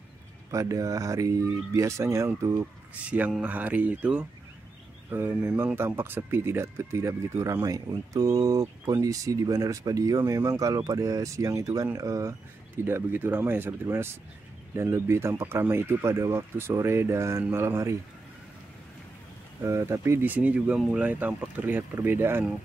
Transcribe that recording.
Pada hari biasanya untuk siang hari itu memang tampak sepi, tidak begitu ramai. Untuk kondisi di Bandara Supadio memang kalau pada siang itu kan tidak begitu ramai ya sahabat Tribunners, dan lebih tampak ramai itu pada waktu sore dan malam hari. Tapi di sini juga mulai tampak terlihat perbedaan.